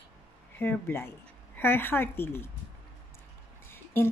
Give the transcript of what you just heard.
Her heartily. In